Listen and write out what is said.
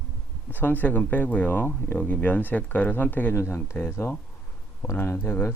선색은 빼고요. 여기 면 색깔을 선택해 준 상태에서 원하는 색을.